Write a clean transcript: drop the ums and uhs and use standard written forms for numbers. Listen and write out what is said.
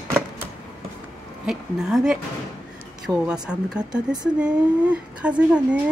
はい、鍋。今日は寒かったですね。風がね。